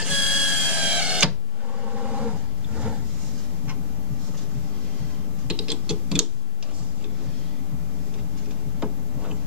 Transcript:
(no speech)